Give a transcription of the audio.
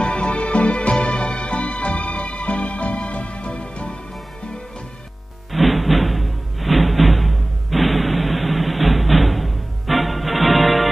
(no speech)